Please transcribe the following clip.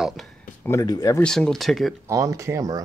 I'm going to do every single ticket on camera.